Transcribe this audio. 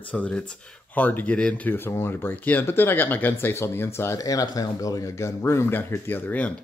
So that it's hard to get into if someone wanted to break in. But then I got my gun safes on the inside, and I plan on building a gun room down here at the other end.